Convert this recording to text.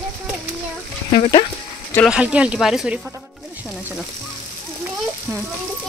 है बेटा। चलो हल्की हल्की बारिश हो रही है, फटाफट मेरे सोना चलो।